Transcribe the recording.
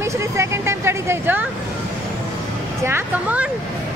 Mishri second time ચડી ગઈ. જો જ્યાં, કમોન.